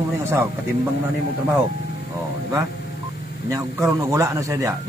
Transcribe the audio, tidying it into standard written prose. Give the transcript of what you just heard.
Mo ning asawa, katimbang na nimo trabaho. Oh, di ba? Nya kung karon og wala na siya diya.